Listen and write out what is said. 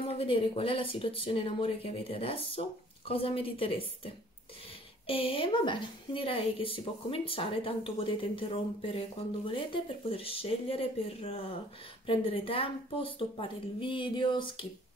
Andiamo a vedere qual è la situazione in amore che avete adesso, cosa meritereste. E va bene, direi che si può cominciare, tanto potete interrompere quando volete per poter scegliere, per prendere tempo, stoppare il video, skippare.